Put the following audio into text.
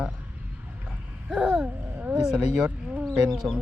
อิสริยยศเป็นสม